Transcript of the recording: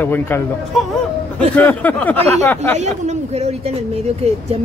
Buen caldo. Oye, ¿y hay alguna mujer ahorita en el medio que llame?